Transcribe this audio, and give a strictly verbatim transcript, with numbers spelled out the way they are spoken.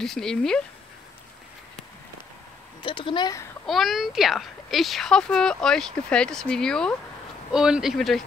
Süßen Emil da drinne. Und ja, ich hoffe, euch gefällt das Video und ich wünsche euch